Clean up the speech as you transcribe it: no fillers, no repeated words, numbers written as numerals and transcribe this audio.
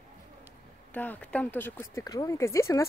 Так, там тоже кусты крыжовника. Здесь у нас